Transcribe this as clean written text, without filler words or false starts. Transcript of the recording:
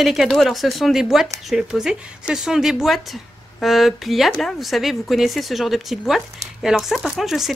Les cadeaux, alors ce sont des boîtes, je vais les poser, ce sont des boîtes pliables, hein, vous savez, vous connaissez ce genre de petites boîtes. Et alors ça, par contre, je sais